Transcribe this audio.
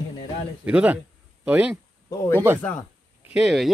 Viruta, ¿todo bien? Todo belleza. Qué belleza.